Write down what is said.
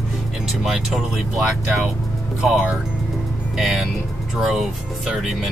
into my totally blacked out car and drove 30 minutes.